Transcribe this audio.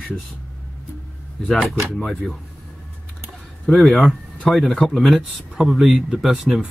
Is adequate in my view. So there we are, tied in a couple of minutes, probably the best nymph.